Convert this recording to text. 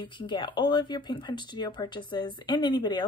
You can get all of your Pink Punch Studio purchases and anybody